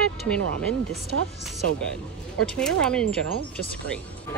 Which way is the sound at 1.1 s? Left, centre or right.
Right.